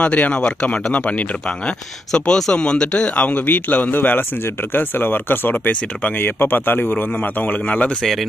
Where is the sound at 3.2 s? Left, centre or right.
Left.